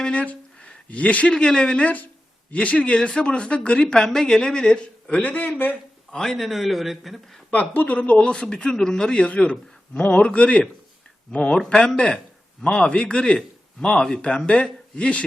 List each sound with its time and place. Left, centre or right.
0.0 s a sound: left
1.3 s a man's voice: centre
5.1 s speech: left
6.3 s a man's voice: centre
7.7 s speech: left
8.1 s a man's voice: left